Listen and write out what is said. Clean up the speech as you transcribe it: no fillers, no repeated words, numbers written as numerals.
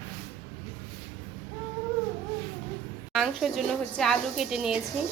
মাংসের জন্য হচ্ছে আলু কেটে নিয়েছি।